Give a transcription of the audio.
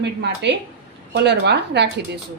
Minute માટે પલળવા રાખી દઈશું.